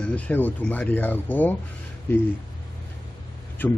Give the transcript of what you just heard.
새우 두 마리하고 이.